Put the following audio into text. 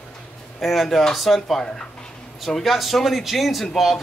and Sunfire. So we got so many genes involved.